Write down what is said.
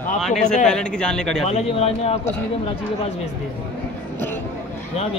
आने से पहले इनकी जान लेकर जाती। बालाजी महाराज ने आपको शनिदेव महाराज जी के पास भेज दिया। यहाँ।